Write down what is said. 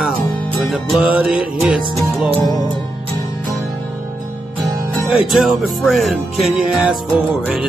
When the blood it hits the floor. Hey, tell me, friend, can you ask for anything?